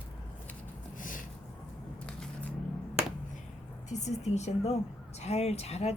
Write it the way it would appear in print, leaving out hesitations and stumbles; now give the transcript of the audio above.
디스팅션도 잘 자라.